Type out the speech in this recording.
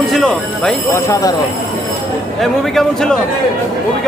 ছিল ভাই? অসাধারণ। এই মুভি কেমন ছিল? মুভি?